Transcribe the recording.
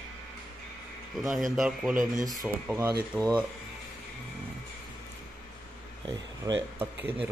Tunah hian dar 9:15 a ni tawh a, hei reh tak hi a ni.